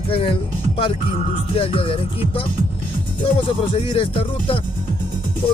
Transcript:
Acá en el Parque Industrial ya de Arequipa. Y vamos a proseguir esta ruta.